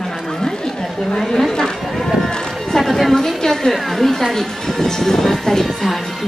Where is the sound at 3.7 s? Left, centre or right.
Centre.